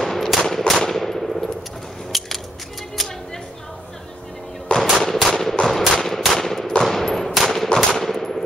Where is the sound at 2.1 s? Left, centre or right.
Centre.